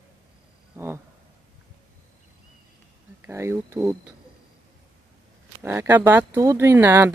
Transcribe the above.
Ó. Caiu tudo. Vai acabar tudo em nada.